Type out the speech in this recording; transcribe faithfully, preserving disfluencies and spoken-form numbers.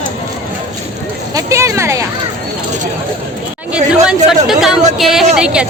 ಗಟ್ಟಿ ಹೇಳಿ ಮಾರಯ್ಯ. ನಂಗೆ ಧ್ರುವನ್ ಸೊಟ್ಟು ಕಾಂಬಕ್ಕೆ ಹೆದರಿಕೆ.